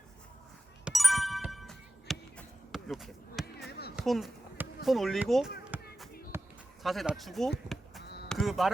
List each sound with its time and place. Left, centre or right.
0.9 s music: centre
3.7 s basketball bounce: left
3.9 s a sound: centre
5.7 s basketball bounce: centre
6.8 s speech: centre